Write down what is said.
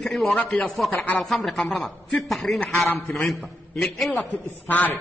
In looga qiyaastoo kale cala alkhamri, khamrada, fi taxriimi, xaaraamtinimaynta, licilati iskaari.